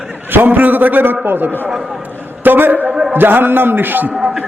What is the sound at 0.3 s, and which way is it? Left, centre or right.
A man's voice, right.